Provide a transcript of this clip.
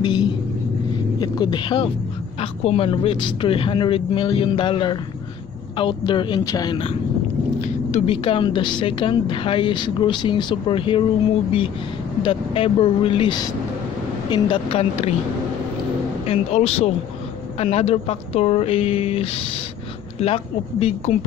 It could help Aquaman reach $300 million out there in China to become the second highest grossing superhero movie that ever released in that country. And also, another factor is lack of big competition.